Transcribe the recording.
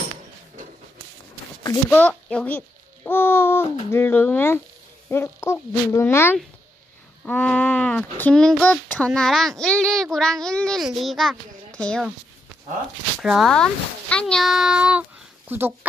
그리고 여기 꾹 누르면 긴급 전화랑 119랑 112가 돼요. 그럼 안녕. 구독과.